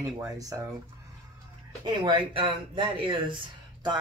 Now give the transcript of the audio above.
Anyway, so anyway, that is